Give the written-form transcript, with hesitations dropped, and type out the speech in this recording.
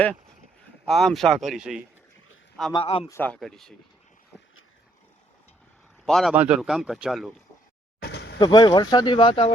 આમ સાહ કરી છે, આમાં આમ સાહ કરી છે. પારા બાંધવાનું કામકાજ ચાલુ. તો ભાઈ, વરસાદની વાત આવે.